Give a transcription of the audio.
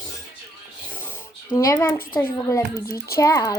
Nie wiem, czy coś w ogóle widzicie, ale.